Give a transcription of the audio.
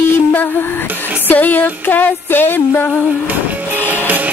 もそよ風も。